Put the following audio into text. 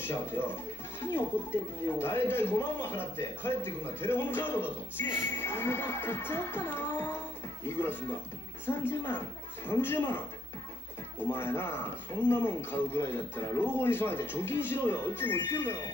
しやがってよ。何怒ってんのよ。大体5万も払って帰ってくるのはテレホンカードだぞ。あのバッグ買っちゃおうかな。いくらすんだ？ 30万。 30万。お前な、そんなもん買うぐらいだったら老後に備えて貯金しろよ。いつも言ってるだろ。